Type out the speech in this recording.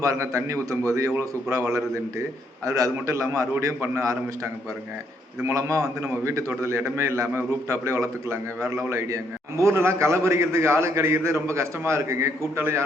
பாருங்க, தண்ணி ஊற்றும் போது எவ்வளோ சூப்பராக வளருதுன்ட்டு. அது மட்டும் இல்லாமல் அறுவடையும் பண்ண ஆரம்பிச்சிட்டாங்க பாருங்க. இது மூலமாக வந்து நம்ம வீட்டு தோட்டத்தில் இடமே இல்லாமல் ரூப் டாப்லேயே வளர்த்துக்கலாங்க. வேற லெவல் ஐடியாங்க. நம்ம ஊர்லலாம் களை பறிக்கிறதுக்கு ஆளுங்க கிடைக்கிறது ரொம்ப கஷ்டமாக இருக்குங்க. கூப்பிட்டாலும் யாரும்.